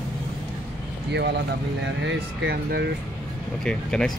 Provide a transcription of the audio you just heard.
ये वाला double layer है इसके अंदर। Okay, can I see?